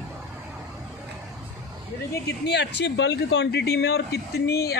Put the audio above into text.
ये देखिए कितनी अच्छी बल्क क्वांटिटी में और कितनी